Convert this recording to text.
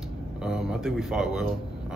I think we fought well.